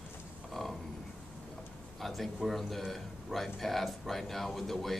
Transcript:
I think we're on the right path right now with the way